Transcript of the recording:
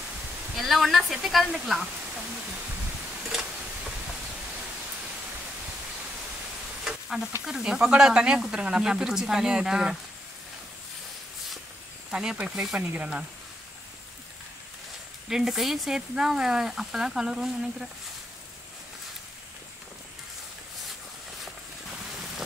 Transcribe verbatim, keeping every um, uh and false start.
எல்லாம் ஒன்றா சேர்த்து கலந்துக்கலாம். அந்த பக்கம் இருக்கு. என் பக்கோடா தனியாக குத்துருங்க, நான் போய் பிரித்து தனியாக எடுத்துக்கிறேன். தனியாக போய் ஃப்ரை பண்ணிக்கிறேன் நான். ரெண்டு கையும் சேர்த்து தான் அப்போ தான் கலரும்னு நினைக்கிறேன்.